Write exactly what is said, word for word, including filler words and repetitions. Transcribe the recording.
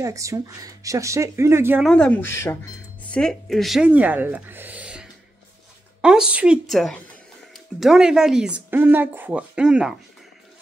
Action chercher une guirlande à mouches. C'est génial. Ensuite, dans les valises, on a quoi? On a